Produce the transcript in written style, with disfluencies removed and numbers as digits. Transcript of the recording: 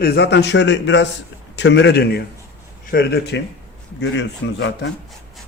Zaten şöyle biraz kömüre dönüyor. Şöyle dökeyim. Görüyorsunuz zaten.